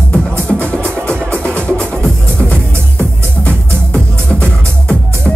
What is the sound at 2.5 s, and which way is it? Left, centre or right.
Music, left.